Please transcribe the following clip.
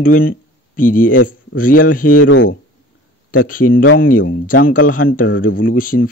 Dwin PDF Real Hero Takhin Dong Ngiu Jungle Hunter Revolution.